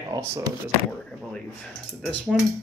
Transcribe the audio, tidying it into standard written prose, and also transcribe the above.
Also doesn't work, I believe. Is it this one?